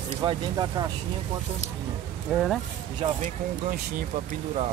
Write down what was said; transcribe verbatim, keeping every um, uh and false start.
E vai dentro da caixinha com a tampinha. É, né? E já vem com um ganchinho pra pendurar.